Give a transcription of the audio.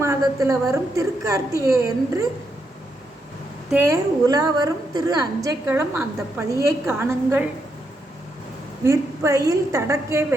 மாதத்தில் வரும் திருக்கார்த்திகை என்று தேர் உலா வரும் திரு அஞ்சைக்களம் அந்த பதியை காணுங்கள். விற்பையில் தடக்கே.